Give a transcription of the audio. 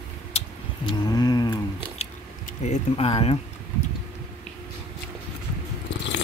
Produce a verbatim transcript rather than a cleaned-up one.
อืม เอ เอส เอ็ม อาร์ เนาะ